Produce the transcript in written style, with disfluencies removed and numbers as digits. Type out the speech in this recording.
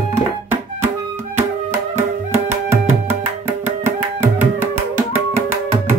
(no speech)